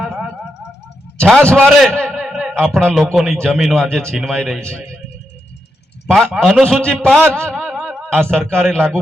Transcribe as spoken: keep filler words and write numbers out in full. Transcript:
છાસવારે આપણા લોકોની જમીનો આજે છીનવાઈ રહી છે. અનુસૂચિ પાંચ આ સરકારે લાગુ.